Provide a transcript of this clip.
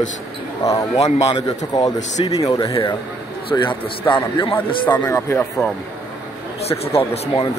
One manager took all the seating out of here, so you have to stand up. You imagine standing up here from 6 o'clock this morning.